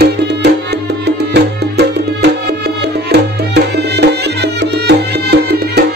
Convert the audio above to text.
(no speech)